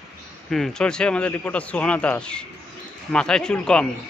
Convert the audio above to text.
চলছে আমাদের রিপোর্টার সুহানা দাস, মাথায় চুল কম।